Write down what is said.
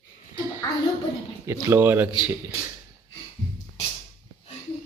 એટલો ફરક છે.